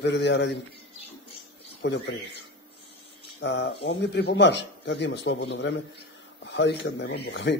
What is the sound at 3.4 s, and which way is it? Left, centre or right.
Speech, left.